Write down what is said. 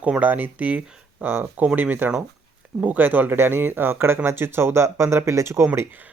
कोंबडा आणि ती कोंबडी मित्रांनो बुक आहेत ऑलरेडी आणि कडकनाथची 14-15 पिल्ल्याची कोंबडी.